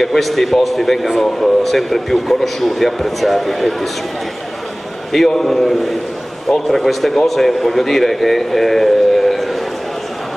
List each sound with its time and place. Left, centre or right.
0.0 s a man's voice: centre
5.1 s a man's voice: centre